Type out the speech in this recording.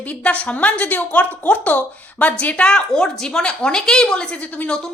বিদ্যার সম্মান যদি ও করতো, বা যেটা ওর জীবনে অনেকেই বলেছে যে তুমি নতুন।